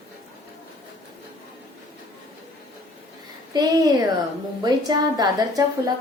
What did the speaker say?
ते मुंबईच्या दादरच्या फुला.